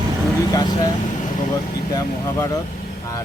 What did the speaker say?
Puri Kasa, Bhagavad Gita, Mahabharata R.